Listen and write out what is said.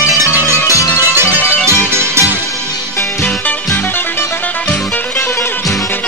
(no speech)